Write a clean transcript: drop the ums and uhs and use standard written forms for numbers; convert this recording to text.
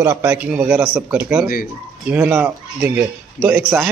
पूरा पैकिंग वगैरह सब कर कर जो है ना देंगे। तो एक साहब।